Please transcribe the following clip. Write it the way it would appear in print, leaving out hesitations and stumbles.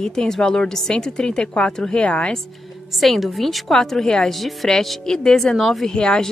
Itens, valor de R$ 134, sendo R$ 24 de frete e R$ 19 de